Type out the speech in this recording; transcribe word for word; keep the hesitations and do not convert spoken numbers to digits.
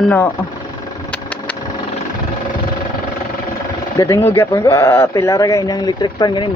No. Gatingog gyapon ko, ah, pila ra kay inyang electric fan gani.